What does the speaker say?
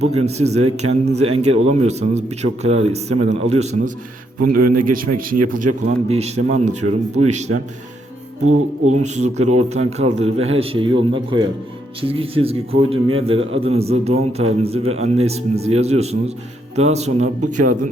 Bugün size kendinize engel olamıyorsanız, birçok kararı istemeden alıyorsanız bunun önüne geçmek için yapılacak olan bir işlemi anlatıyorum. Bu işlem bu olumsuzlukları ortadan kaldırır ve her şeyi yoluna koyar. Çizgi çizgi koyduğum yerlere adınızı, doğum tarihinizi ve anne isminizi yazıyorsunuz. Daha sonra bu kağıdın